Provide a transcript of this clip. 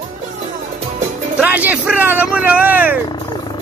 Trage frâna de mână, bă!